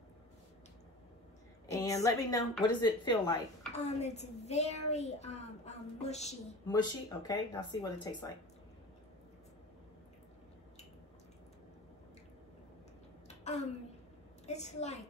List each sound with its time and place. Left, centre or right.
1.7 s a woman's voice: centre
13.3 s a sound: centre
14.4 s a child's voice: centre